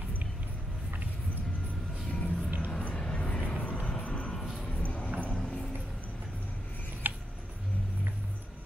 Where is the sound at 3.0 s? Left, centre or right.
Left.